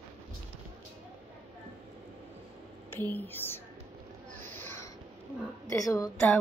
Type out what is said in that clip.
Peace. That.